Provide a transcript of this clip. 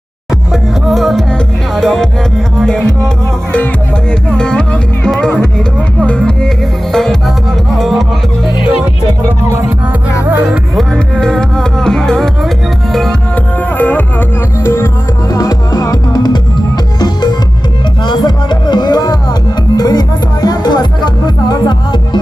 ไปขอแต่งดอกแทนอายพร้อมจะไปขอ ขอให้น้องคนดีตั้งตารอ น้องจะรอวันนั้นวัน หาสกอนได้มือวิว่ามือนี้มาซอยงานบวชสกอนผู้สาวจ๋า